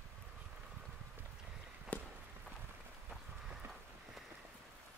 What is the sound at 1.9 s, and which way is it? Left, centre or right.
Walk, left.